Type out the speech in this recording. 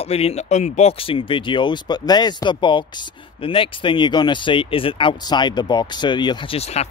Not really into unboxing videos, but there's the box. The next thing you're going to see is it outside the box, so you'll just have